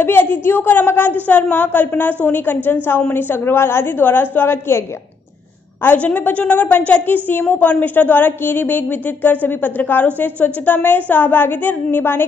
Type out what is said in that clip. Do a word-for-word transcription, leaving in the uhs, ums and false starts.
सभी अतिथियों का रमाकांत शर्मा, कल्पना सोनी, कंचन साहू, मनीष अग्रवाल आदि द्वारा स्वागत किया गया। आयोजन में पचोर नगर पंचायत की सीएमओ पवन मिश्रा द्वारा कैरी बैग वितरित कर सभी पत्रकारों से स्वच्छता में सहभागिता निभाने।